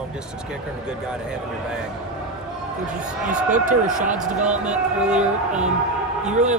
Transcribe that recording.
Distance kicker and a good guy to have in your bag. Coach, you spoke to Rashad's development earlier. You really have